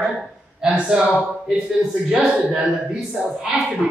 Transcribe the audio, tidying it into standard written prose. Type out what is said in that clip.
And so it's been suggested then that these cells have to be